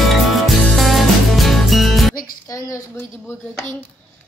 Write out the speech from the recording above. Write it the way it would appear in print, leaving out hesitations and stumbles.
Fix kalian harus beli di Burger King.